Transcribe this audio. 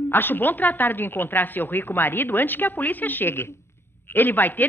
Acho bom tratar de encontrar seu rico marido antes que a polícia chegue. Ele vai ter